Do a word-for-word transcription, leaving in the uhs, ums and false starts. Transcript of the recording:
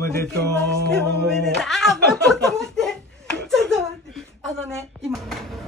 めでとう。おめでとう。あー、もうちょっと待って。ちょっと待って。あのね、今。